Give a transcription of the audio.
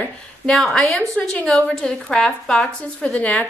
Now I am switching over to the craft boxes for the natural.